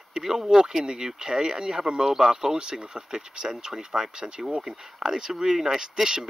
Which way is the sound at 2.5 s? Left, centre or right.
Right.